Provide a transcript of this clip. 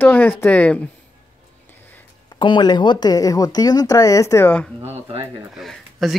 Como el ejote, ejotillo no trae este, va. No, no trae, fíjate. Así.